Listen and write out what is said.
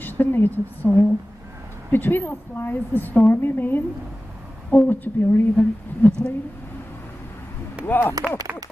The native soil. Between us lies the stormy main. Oh, to be a raven in the plain. Wow.